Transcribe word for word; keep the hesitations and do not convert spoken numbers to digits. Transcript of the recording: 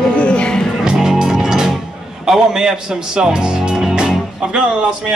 I want me Epsom salts. I've gone and lost me.